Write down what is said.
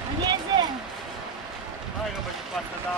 Agnese! Dai che ci passa da.